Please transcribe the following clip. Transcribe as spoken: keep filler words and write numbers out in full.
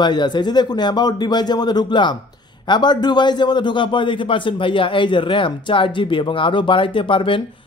আছে। এই যে দেখুন, অ্যাবাউট ডিভাইসের মধ্যে ঢুকলাম। অ্যাবাউট ডিভাইসের মধ্যে ঢোকার পরে দেখতে পাচ্ছেন ভাইয়া, এই যে র্যাম চার জিবি এবং আরও বাড়াইতে পারবেন।